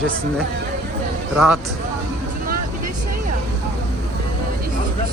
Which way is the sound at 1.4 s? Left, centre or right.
Centre.